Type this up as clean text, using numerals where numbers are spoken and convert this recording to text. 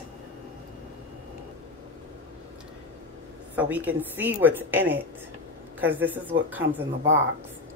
So we can see what's in it, because this is what comes in the box.